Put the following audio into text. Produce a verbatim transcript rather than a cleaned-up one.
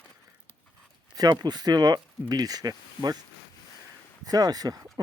Ця пустила більше. Бачите? Ця ось.